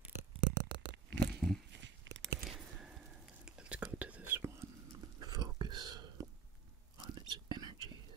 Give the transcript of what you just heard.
Mm-hmm. Let's go to this one. Focus on its energies.